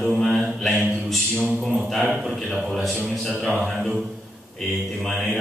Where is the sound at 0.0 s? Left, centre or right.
Centre.